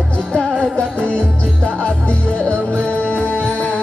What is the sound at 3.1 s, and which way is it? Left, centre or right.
Music, left.